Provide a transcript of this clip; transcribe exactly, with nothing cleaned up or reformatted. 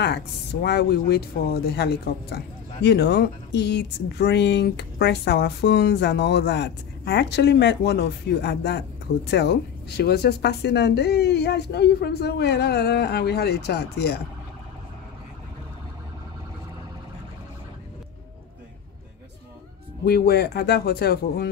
While we wait for the helicopter. You know, eat, drink, press our phones and all that. I actually met one of you at that hotel. She was just passing and, hey, I know you from somewhere, da, da, da, and we had a chat, yeah. We were at that hotel for only